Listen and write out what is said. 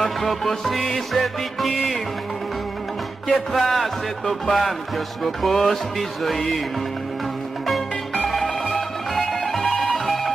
Νιώθω πως είσαι δική μου και θα είσαι το παν και ο σκοπός στη ζωή μου.